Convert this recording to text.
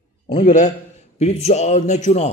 Ona görə biri deyir ki, nə günah?